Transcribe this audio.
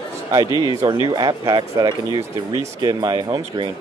IDs or new app packs that I can use to reskin my home screen.